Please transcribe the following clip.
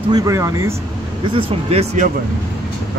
Three biryanis. This is from Desi Oven.